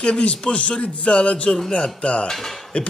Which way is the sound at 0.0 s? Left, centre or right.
Left.